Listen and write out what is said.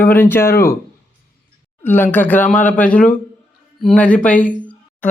వివరించారు. లంక గ్రామాల ప్రజలు నదిపై.